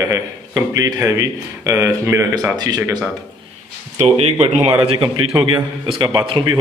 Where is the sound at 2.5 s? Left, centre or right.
Right.